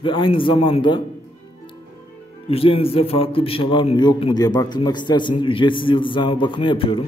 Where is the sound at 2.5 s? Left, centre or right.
Left.